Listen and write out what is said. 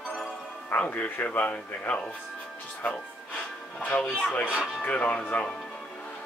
I don't give a shit about anything else. Just health. Telly's like good on his own.